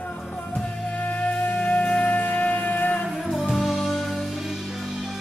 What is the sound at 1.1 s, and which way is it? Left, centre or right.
Music, left.